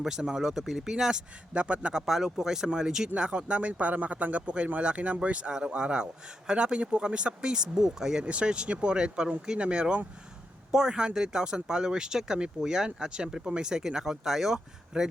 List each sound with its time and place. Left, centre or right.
0.0 s speech: centre
1.5 s speech: right
8.2 s speech: right